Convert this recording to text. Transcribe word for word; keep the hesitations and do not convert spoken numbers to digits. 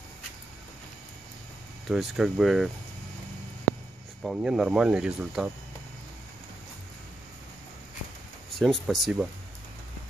То есть, как бы, вполне нормальный результат. Всем спасибо.